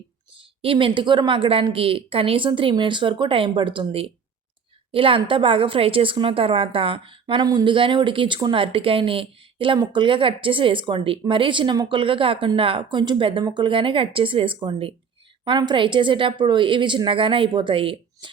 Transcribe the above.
ఈ మెంతికూర మగ్గడానికి కనీసం 3 మినిట్స్ వరకు టైం పడుతుంది. ఇలా అంతా బాగా ఫ్రై చేసుకున్న తర్వాత మనం ముందుగానే ఉడికించుకున్న అరటికాయని ఇలా ముక్కలుగా కట్ చేసి వేసుకోండి. మరీ చిన్న ముక్కలుగా కాకుండా కొంచెం పెద్ద ముక్కలుగానే కట్ చేసి వేసుకోండి. మనం ఫ్రై చేసేటప్పుడు ఇవి చిన్నగానే అయిపోతాయి.